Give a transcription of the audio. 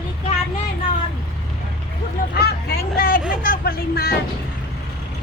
ริการแน่นอน คุณภาพแข็งแรงไม่ต้องปริมาณ